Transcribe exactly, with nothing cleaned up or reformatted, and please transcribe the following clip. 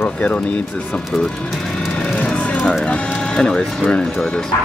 Rockero needs is some food. All right. Anyways, we're gonna enjoy this.